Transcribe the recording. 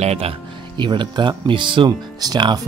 ഏട്ടാ. ഇവിടുത്തെ മിസ്സും സ്റ്റാഫും.